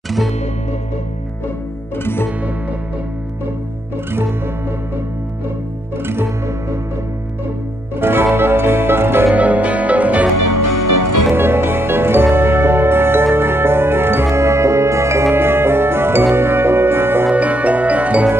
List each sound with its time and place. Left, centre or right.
8.0 s music: right
9.3 s music: right
11.3 s music: right
17.3 s music: right